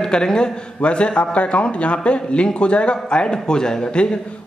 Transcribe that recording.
करेंगे वैसे आपका अकाउंट यहाँ पे लिंक हो जाएगा, ऐड हो जाएगा, ठीक है।